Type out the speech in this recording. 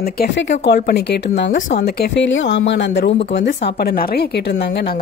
அந்த கெஃபேக்கு கால் பண்ணி கேட்டிருந்தாங்க. ஸோ அந்த கெஃபேலேயும் ஆமாம், நான் அந்த ரூமுக்கு வந்து சாப்பாடு நிறைய கேட்டிருந்தாங்க. நாங்கள்.